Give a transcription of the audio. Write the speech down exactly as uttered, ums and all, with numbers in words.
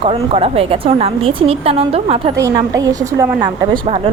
করণ করা হয়ে গেছে। ওর নাম দিয়েছি নিত্যানন্দ। মাথাতে এই নামটাই এসেছিলো, আমার নামটা বেশ ভালো।